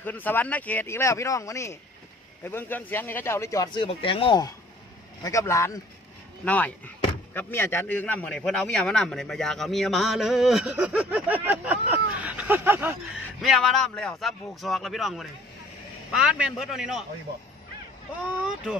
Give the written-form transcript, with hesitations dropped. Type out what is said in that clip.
ขึ้นสะหวันนะเขตอีกแล้วพี่น้อง มื้อนี้ไปเบิ่งเครื่องเสียงให้เขาเจ้าเลยจอดซื้อบักแตงโม ไปกับหลานน้อย กับเมียจานอึ่งนำมื้อนี้ เพิ่นเอาเมียมานำมื้อนี้ มาอยากเอาเมียมาเลย เมียมานำแล้ว ซ้ำผูกศอกแล้วพี่น้องมื้อนี้ ปาดแม่นเบิดวันนี้เนาะ เอาอีกบ่ โอ้โธ่